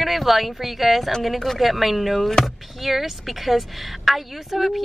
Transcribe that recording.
Gonna be vlogging for you guys. I'm gonna go get my nose pierced because I used to have a